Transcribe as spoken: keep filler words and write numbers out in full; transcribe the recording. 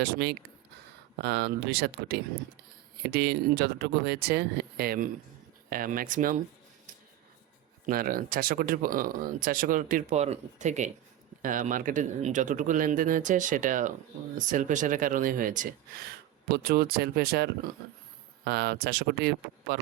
দশমিক দুই সাত কোটি। এটি যতটুকু হয়েছে ম্যাক্সিমাম আপনার চারশো কোটির চারশো কোটির পর থেকেই মার্কেটে যতটুকু লেনদেন হয়েছে সেটা সেল প্রেশারের কারণেই হয়েছে। প্রচুর সেল প্রেশার চারশো কোটির পর।